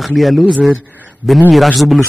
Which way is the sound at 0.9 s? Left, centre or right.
Right.